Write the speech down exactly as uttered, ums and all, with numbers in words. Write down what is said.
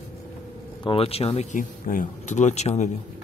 Estão loteando aqui. Aí, ó. Tudo loteando ali.